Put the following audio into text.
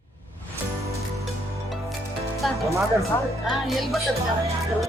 ಎಲ್ಲಿ ಬರ್ತದೆ?